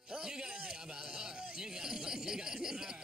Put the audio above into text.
You got it, Diablo. All right, you got it. You got it. All right.